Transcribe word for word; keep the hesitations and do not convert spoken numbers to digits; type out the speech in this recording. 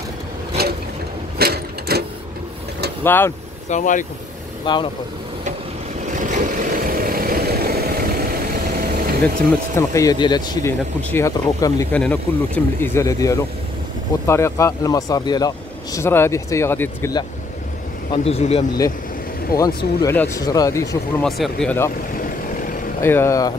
الله يعاون. السلام عليكم. الله يعاون أخويا. إذا تمت التنقية ديال هادشي اللي هنا كلشي، هاد الركام اللي كان هنا كله تم الازالة ديالو والطريقة المسار ديالها. الشجرة هذه حتى هي غادي تقلع، غندوزو ليها من ليه وغنسولوا على هاد الشجرة هذه نشوفوا المصير ديالها.